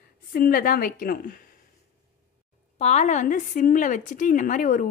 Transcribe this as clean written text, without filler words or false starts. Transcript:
சிம்மில் தான் வைக்கணும். பாலை வந்து சிம்மில் வச்சுட்டு இந்த மாதிரி ஒரு